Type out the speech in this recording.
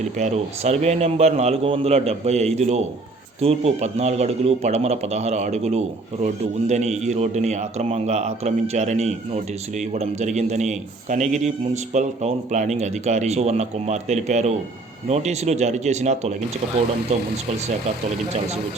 తెలిపారు. Survey number 475లో తూర్పు 14 అడుగులు, పడమర 16 అడుగులు రోడ్డు ఉందని, ఈ రోడ్డుని అక్రమంగా ఆక్రమించారని నోటీసులు ఇవ్వడం జరిగిందని కనిగిరి municipal town planning అధికారి సువర్ణ కుమార్ తెలిపారు. నోటీసులు జారీ చేసినా తొలగించకపోవడంతో మున్సిపల్ శాఖ తొలగించాల్సి వచ్చింది.